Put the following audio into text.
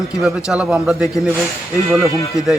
কিভাবে চালাবো আমরা দেখে নেব, এই বলে হুমকি দেয়।